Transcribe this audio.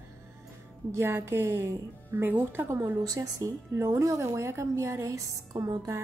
ya que me gusta como luce así. Lo único que voy a cambiar es como tal.